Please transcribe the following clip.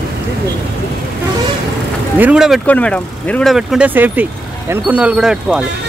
మీరు కూడా పెట్టుకోండి మేడం, మీరు కూడా పెట్టుకుంటే సేఫ్టీ, వెనుకున్న వాళ్ళు కూడా పెట్టుకోవాలి.